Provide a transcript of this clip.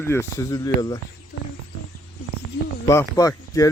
Süzülüyorlar. Bak bak gel.